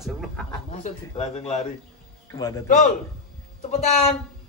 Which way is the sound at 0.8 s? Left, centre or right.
Left.